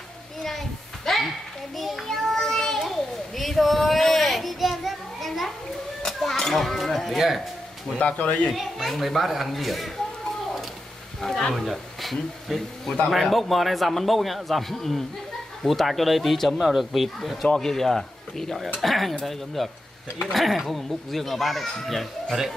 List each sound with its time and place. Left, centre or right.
0.4 s children playing: centre
6.0 s a sound: centre
7.2 s a child's voice: centre
8.0 s speech: left
8.5 s a child's voice: centre
11.1 s speech: centre
11.5 s a child's voice: centre
17.6 s cutlery: centre
18.8 s a child's voice: centre